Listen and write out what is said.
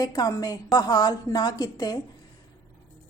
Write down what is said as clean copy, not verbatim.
کامے بحال نہ کیتے۔